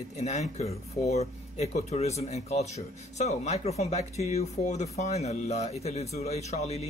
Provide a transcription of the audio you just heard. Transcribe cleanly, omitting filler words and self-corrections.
An anchor for ecotourism and culture. So, microphone back to you for the final. Italy Zulu 8 Charlie.